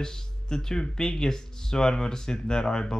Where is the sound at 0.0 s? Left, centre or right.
Centre.